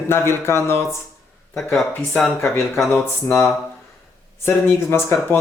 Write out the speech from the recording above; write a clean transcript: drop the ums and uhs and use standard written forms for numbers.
Na Wielkanoc taka pisanka wielkanocna, sernik z mascarpone.